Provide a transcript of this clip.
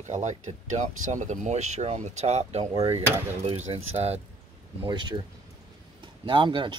I like to dump some of the moisture on the top. Don't worry, you're not going to lose inside moisture. Now I'm going to